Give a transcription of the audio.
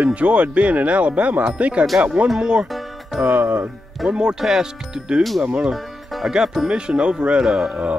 Enjoyed being in Alabama. I think I got one more task to do. I got permission over at a